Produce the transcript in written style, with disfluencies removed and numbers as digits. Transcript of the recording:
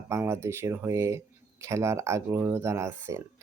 বাংলাদেশের হয়ে খেলার আগ্রহ জানাচ্ছেন।